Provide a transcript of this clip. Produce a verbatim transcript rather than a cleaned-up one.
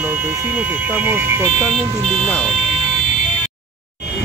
Los vecinos estamos totalmente indignados.